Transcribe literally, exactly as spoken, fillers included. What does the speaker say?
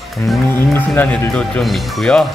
음, 임신한 애들도 좀 있고요.